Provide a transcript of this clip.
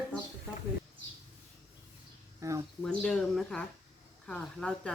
Stop stop เลย เอา เหมือนเดิมนะคะ ค่ะ เราจะ